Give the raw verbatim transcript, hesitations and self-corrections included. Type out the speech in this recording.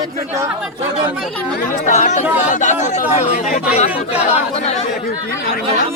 नुसतं अटक केलं दाखवतो.